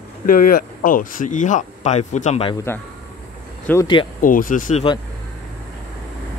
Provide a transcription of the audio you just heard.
6月21号，百福站，百福站，15点54分。